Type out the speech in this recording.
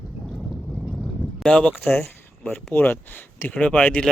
बघताय भरपूर आहेत. तिकडे पाय दिला.